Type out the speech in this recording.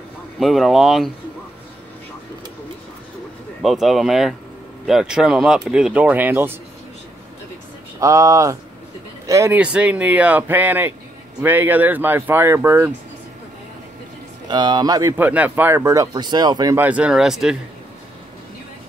Moving along. Both of them there. Got to trim them up and do the door handles. And you've seen the Panic Vega. There's my Firebird. I might be putting that Firebird up for sale if anybody's interested.